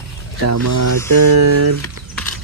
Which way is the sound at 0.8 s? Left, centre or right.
Right.